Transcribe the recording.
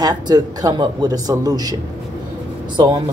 Have to come up with a solution. So I'm